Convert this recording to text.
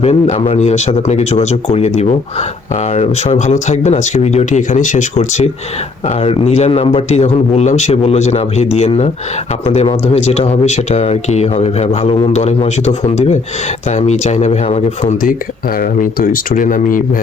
আমরা নীলার সাথে আপনাকে যোগাযোগ করিয়ে দিব। আর সবাই ভালো থাকবেন। আজকে ভিডিওটি এখানেই শেষ করছি। আর নীলার নাম্বারটি যখন বললাম, সে বললো যে না ভাই দিয়েন না, আপনাদের মাধ্যমে যেটা হবে সেটা আর কি হবে ভাই, ভালো মন্দ অনেক মানুষই তো ফোন দিবে, তাই আমি চাই না ভাই আমাকে ফোন দিক। আর আমি তো স্টুডেন্ট, আমি।